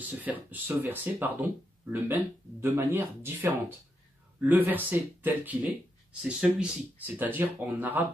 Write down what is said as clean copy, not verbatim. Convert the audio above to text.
Ce verset, pardon, le même de manière différente. Le verset tel qu'il est, c'est celui-ci, c'est-à-dire en arabe.